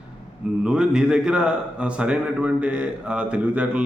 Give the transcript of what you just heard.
నువ్వు నీ దగ్గర సరైనటువంటి తెలివితేటలు.